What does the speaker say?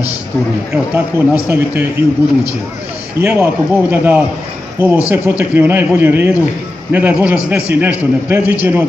Turnir. Evo tako nastavite i u buduće. I evo, ako Bog da da ovo sve protekne u najboljem redu, ne daj Bože da se desi nešto nepredviđeno.